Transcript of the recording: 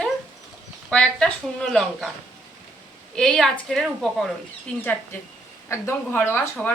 কয়েকটা শুকনো লঙ্কা। এই আজকের উপকরণ 3-4টে, একদম ঘরোয়া, সবার।